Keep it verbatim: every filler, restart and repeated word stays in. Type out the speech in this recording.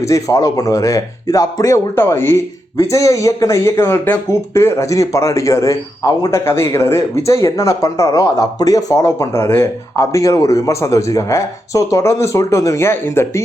Vijay follow பண்ணுவார். இது அப்படியே உல்டாவாகி விஜயை இயக்குன இயக்குநர்கிட்ட கூப்பிட்டு ரஜினி படம் நடிக்கிறாரு, அவங்ககிட்ட கதை கேட்கிறாரு, விஜய் என்னென்ன பண்ணுறாரோ அதை அப்படியே ஃபாலோ பண்ணுறாரு அப்படிங்கிற ஒரு விமர்சனத்தை வச்சுருக்காங்க. ஸோ தொடர்ந்து சொல்லிட்டு வந்தவங்க இந்த டி.